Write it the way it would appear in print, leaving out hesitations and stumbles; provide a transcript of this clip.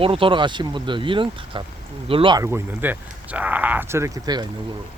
돌아가신 분들 위령탑 같은 걸로 알고 있는데, 자, 저렇게 돼가 있는 걸로.